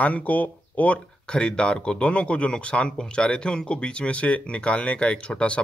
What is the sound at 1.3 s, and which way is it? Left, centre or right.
A man's voice, left.